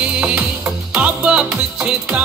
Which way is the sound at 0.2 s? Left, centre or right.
Centre.